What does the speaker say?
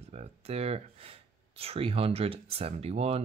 About there. 371.